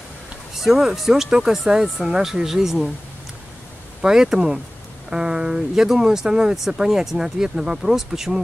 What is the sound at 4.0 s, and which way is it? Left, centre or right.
Speech, centre.